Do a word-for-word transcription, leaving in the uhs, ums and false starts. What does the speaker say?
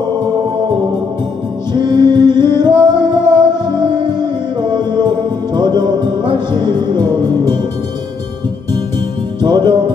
싫어요, 싫어요, 저 정말 싫어요. 저.